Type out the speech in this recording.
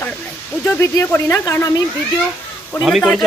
পুজো video করি না, কারণ আমি ভিডিও করি না। আমি করেছি।